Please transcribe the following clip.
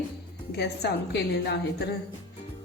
Gas चालू केलेला आहे. तर.